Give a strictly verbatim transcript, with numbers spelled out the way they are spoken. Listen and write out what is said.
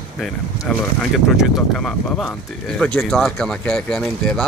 Bene, allora anche il progetto Alcamà va avanti. Il progetto quindi... Alcamà chiaramente va